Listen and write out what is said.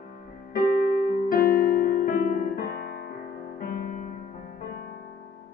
(no speech)